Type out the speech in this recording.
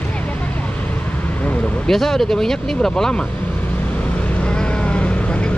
Ya, mudah-mudahan. Biasa udah ke minyak nih berapa lama? Paling.